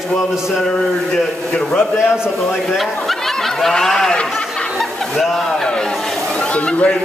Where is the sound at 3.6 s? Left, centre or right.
Centre.